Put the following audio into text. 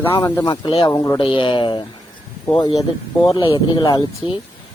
தான் வந்து மக்களே அவங்களுடைய போரில் எதிரிகளை அழித்து.